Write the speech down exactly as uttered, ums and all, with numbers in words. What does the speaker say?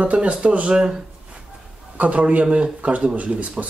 Natomiast to, że kontrolujemy w każdy możliwy sposób.